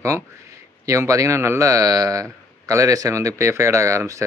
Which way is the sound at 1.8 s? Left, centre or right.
Right.